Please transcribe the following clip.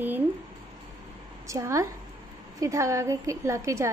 3 4, फिर धागा आगे ला के जा।